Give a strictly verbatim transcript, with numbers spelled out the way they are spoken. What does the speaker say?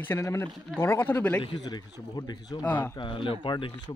দেখিছেনে? মানে গড়ৰ কথাটো বেলেগ। দেখিছোঁ, দেখিছোঁ, বহুত দেখিছোঁ। লেওপাৰ্ড দেখিছোঁ।